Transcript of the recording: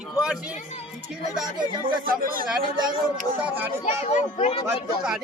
શીખવાડશે, શીખીને જાજો. કેમ કે સંપલ કાઢી જાજો, પોતા કાઢી જાજો, બધું કાઢી.